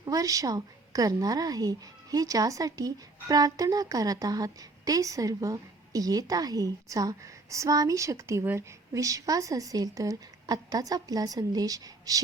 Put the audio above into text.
वर्षाव करणार आहे. हे ज्यासाठी प्रार्थना करत आहात ते सर्व येत आहे. चा स्वामी शक्तीवर विश्वास असेल तर आत्ताच आपला संदेश.